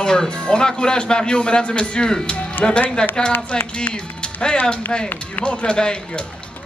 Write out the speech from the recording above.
On encourage Mario, mesdames et messieurs. Le beigne de 45 livres, main à main, il monte le beigne.